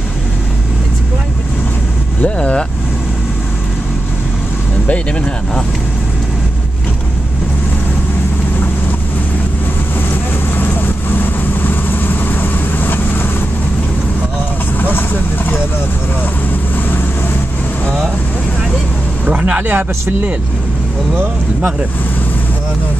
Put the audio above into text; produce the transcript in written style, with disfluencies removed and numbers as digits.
It's private. لا، مبينة من هنا. ها. سباستيان اللي فيها الآثارات. رحنا عليها بس في الليل. والله؟ المغرب. أنا.